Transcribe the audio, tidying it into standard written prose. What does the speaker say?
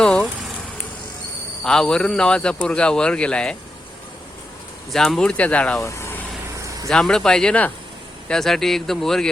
हा वरुण नावाचा पोरगा वर गेलाय जांभूळच्या झाडावर. जांभळं पाहिजे ना, त्यासाठी एकदम वर गेला.